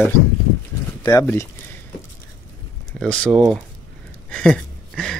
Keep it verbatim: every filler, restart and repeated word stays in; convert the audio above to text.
Até abrir. Eu sou...